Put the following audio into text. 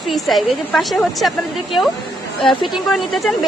Free size. এই যে পাশে হচ্ছে আপনারা যদি কেউ ফিটিং করে নিতে চান।